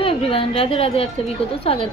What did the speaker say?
Everyone, Radhe Radhe आप सभी को। तो स्वागत।